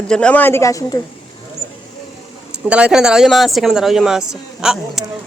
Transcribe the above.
জন্য মা এদিকে আসুন তো, দাঁড়াও এখানে দাঁড়াও, ওই যে মা আসছে, এখানে দাঁড়াও, ওই যে মা আসছে।